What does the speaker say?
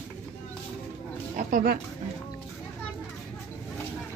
Apa, Mbak?